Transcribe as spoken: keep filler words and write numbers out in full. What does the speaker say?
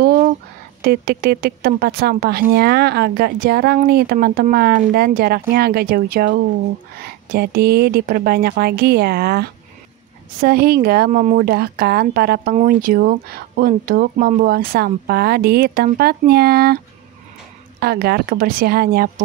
Titik-titik tempat sampahnya agak jarang nih teman-teman, dan jaraknya agak jauh-jauh. Jadi diperbanyak lagi ya, sehingga memudahkan para pengunjung untuk membuang sampah di tempatnya, agar kebersihannya pun.